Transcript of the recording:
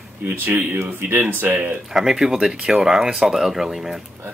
He would shoot you if you didn't say it. How many people did he kill? I only saw the elderly man.